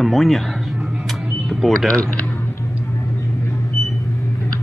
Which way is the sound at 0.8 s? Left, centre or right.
Centre.